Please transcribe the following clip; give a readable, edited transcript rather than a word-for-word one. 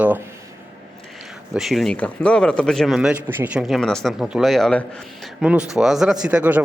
Do silnika. Dobra, to będziemy myć, później ciągniemy następną tuleję, ale mnóstwo. A z racji tego, że